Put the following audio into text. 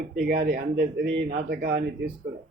గారి అందెశ్రీ నాటకాన్ని తీసుకున్నారు.